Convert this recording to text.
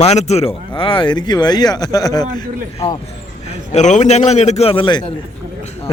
മാനത്തൂരോ? ആ, എനിക്ക് വയ്യ. റോബിൻ, ഞങ്ങൾ അങ്ങ് എടുക്കുകയാണല്ലേ?